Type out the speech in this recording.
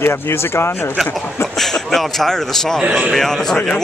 You have music on? Or? No, I'm tired of the song, to be honest with you.